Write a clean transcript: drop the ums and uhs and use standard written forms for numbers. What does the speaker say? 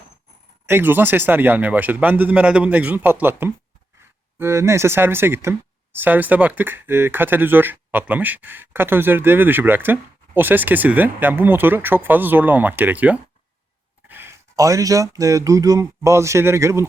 Egzozdan sesler gelmeye başladı. Ben dedim herhalde bunun egzozunu patlattım. Neyse servise gittim. Serviste baktık. Katalizör patlamış. Katalizörü devre dışı bıraktı. O ses kesildi. Yani bu motoru çok fazla zorlamamak gerekiyor. Ayrıca duyduğum bazı şeylere göre bunun